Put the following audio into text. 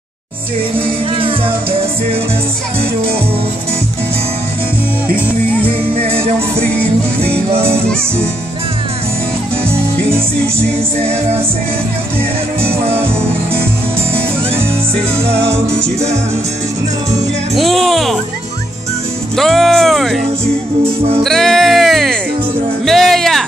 Você me desabeceu nessa de horror e me remédio ao frio, clima do sul. Insiste 0 a 0, eu quero um amor. Sei lá o que te dá, não quero. 1, 2, 3, meia.